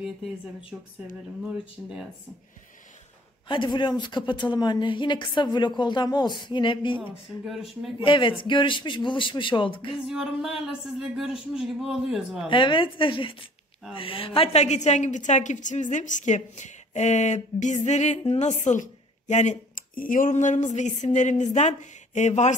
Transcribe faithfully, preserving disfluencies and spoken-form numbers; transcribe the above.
Teyzemi çok severim. Nur içinde yatsın. Hadi vlogumuzu kapatalım anne. Yine kısa bir vlog oldu ama olsun. Yine bir olsun, görüşmek Evet, görüşmüş buluşmuş olduk. Biz yorumlarla sizle görüşmüş gibi oluyoruz vallahi. Evet evet. Vallahi Hatta geçen gün bir takipçimiz demiş ki e, bizleri nasıl, yani yorumlarımız ve isimlerimizden e,